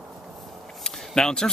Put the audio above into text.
Now, in terms